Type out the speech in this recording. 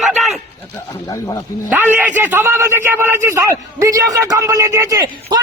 ধান নিয়েছে, সভাপতিকে বলেছি, বিডিওকে কমপ্লেন দিয়েছি।